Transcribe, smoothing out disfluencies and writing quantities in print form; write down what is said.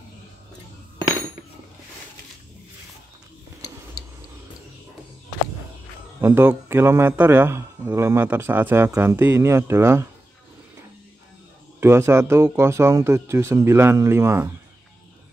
Untuk kilometer ya, kilometer saat saya ganti ini adalah 210795.